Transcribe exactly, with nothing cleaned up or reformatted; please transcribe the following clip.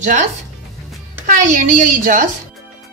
Her yerine yayacağız.